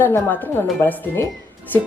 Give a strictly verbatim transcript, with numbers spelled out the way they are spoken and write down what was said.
ಮಾತ್ರ ನಾನು ಬಳಸ್ತೀನಿ. ಸಿಪ್ಪೆ.